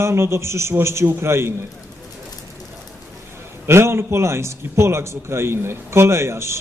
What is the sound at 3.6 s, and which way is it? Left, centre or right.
A man's voice, right.